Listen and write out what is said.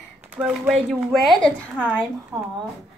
Where you where the time หอ